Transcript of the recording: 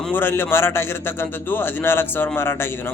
ನಮ್ಮೂರಲ್ಲಿ ಮಾರಾಟ ಆಗಿರ್ತಕ್ಕಂಥದ್ದು 14,000 ಮಾರಾಟ ಆಗಿದೆ.